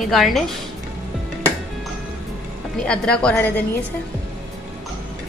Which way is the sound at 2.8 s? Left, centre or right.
Centre.